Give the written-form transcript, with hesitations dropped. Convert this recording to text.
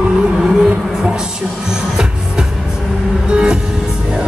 Pressure.